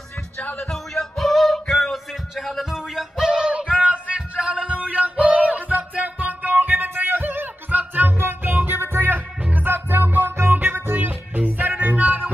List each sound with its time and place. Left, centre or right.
0.4 s music: left
0.7 s music: centre; by 9.2 s right
9.4 s music: right